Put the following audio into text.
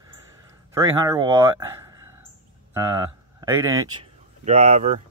300 watt, 8-inch driver.